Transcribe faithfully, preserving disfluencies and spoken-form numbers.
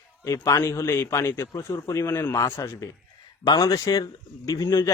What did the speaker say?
এই পানি হলে এই পানিতে প্রচুর পরিমাণের মাছ আসবে। বাংলাদেশের বিভিন্ন।